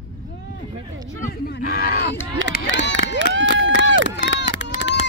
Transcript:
Right there. Come on.